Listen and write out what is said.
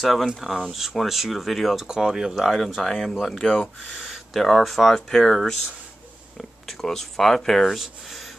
7. Just want to shoot a video of the quality of the items I am letting go. There are 5 pairs, too close, 5 pairs.